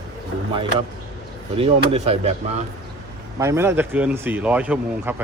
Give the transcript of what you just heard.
ดูไมค์ครับตัวนี้ก็ไม่ได้ใส่แบตมา ไมค์ไม่น่าจะเกิน 400 ชั่วโมงครับ